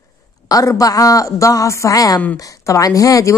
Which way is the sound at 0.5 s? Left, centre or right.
Left.